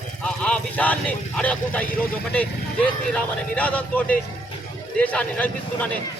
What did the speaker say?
ఆ విషయాన్ని అడగకుండా ఈరోజు ఒకటే జై శ్రీరామ్ అనే నినాదంతో దేశాన్ని నడిపిస్తున్నానే.